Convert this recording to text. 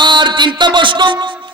আর তিনটা প্রশ্ন।